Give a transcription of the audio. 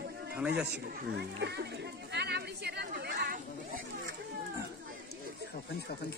थांनाय जासिगोन।